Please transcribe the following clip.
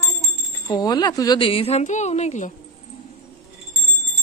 ପହଲା ତୁ ଯୋଉ ଦେଇଥାନ୍ତୁ ଆଉ ନାଇଁ କିଲୋ।